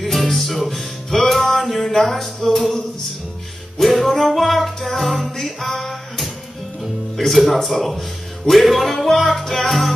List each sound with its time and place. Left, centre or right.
0.0 s music: centre
3.7 s music: centre
7.3 s music: centre